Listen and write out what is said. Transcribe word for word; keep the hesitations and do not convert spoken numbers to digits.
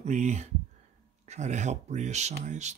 Let me try to help resize.